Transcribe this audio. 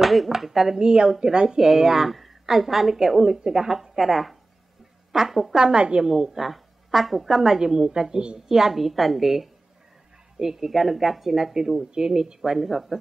Utitara miya utiran siya. Ansani ke unu chiga hachikara. Taku kamaji munka. Taku kamaji munka chi abi tande. Iki ganu gachi na tiru chi ni chikwa ni soto.